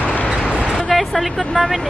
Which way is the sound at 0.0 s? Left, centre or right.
Left.